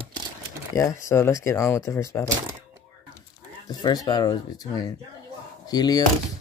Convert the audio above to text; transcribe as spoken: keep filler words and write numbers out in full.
Yeah, so let's get on with the first battle. The first battle is between Helios.